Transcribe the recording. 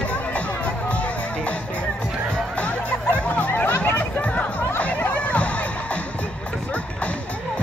Dance, dance.